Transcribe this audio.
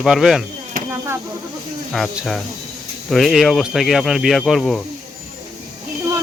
পারবেন? না, পারবো না। আচ্ছা, তো এই অবস্থায় কি আপনার বিয়া করব? কিন্তু।